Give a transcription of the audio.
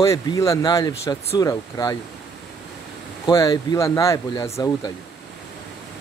Ko je bila najljepša cura u kraju? Koja je bila najbolja za udaju?